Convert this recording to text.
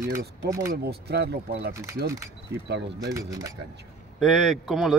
¿Cómo demostrarlo para la afición y para los medios en la cancha? Como lo